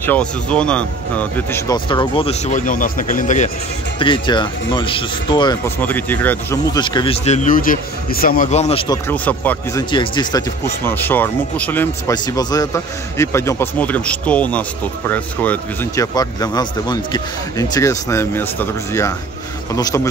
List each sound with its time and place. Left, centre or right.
0.0 s speech: centre